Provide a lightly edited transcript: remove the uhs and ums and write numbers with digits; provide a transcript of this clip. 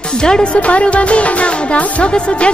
గడుసు పరువమే నాదా సొగసు.